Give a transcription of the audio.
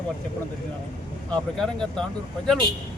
వారు చెప్పడం జరిగింది. ఆ ప్రకారంగా తాండూరు ప్రజలు